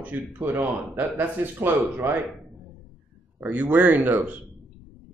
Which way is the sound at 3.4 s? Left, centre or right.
Right.